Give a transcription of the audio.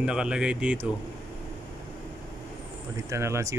Nakalagay dito. Palitan na lang siguro.